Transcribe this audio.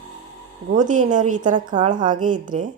ಗೋಧಿ ಏನಾದ್ರು ಈ ಥರ ಕಾಳು ಹಾಗೇ ಇದ್ದರೆ.